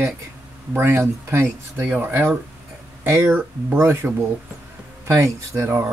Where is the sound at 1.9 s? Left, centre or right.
Right.